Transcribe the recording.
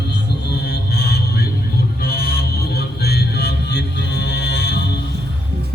So vippamutto hoti dakkhiṇo.